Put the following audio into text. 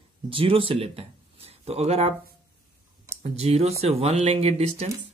0 से लेते हैं। तो अगर आप 0 से 1 लेंगे डिस्टेंस।